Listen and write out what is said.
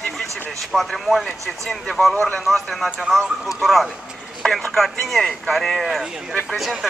Edificiile și patrimoniile ce țin de valorile noastre național-culturale, pentru ca tinerii care reprezintă